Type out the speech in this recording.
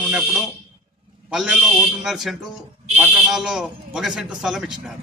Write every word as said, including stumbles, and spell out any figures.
ఉన్నప్పుడు పల్లెల్లో ఒకటిన్నర సెంటు, పట్టణాల్లో ఒక సెంటు స్థలం ఇచ్చినారు.